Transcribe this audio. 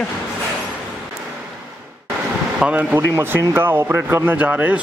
हम पूरी मशीन का ऑपरेट करने जा रहे हैं।